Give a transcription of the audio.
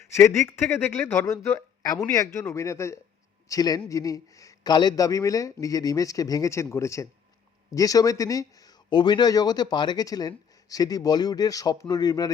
সে দিক থেকে দেখলে ধর্মেন্দ্র এমনই একজন অভিনেতা ছিলেন যিনি কালের দাবি মেলে নিজের ইমেজকে ভেঙেছেন, গড়েছেন। যে সময় তিনি অভিনয় জগতে পা রেখেছিলেন সেটি বলিউডের স্বপ্ন নির্মাণের।